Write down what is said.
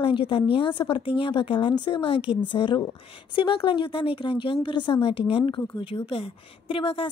Lanjutannya sepertinya bakalan semakin seru. Simak lanjutan Keranjang bersama dengan Kuku Juba. Terima kasih.